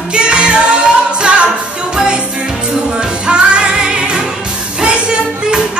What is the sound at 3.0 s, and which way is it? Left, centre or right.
Music, right.